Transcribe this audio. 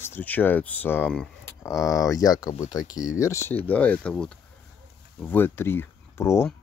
Встречаются якобы такие версии, да, это вот V3 Pro.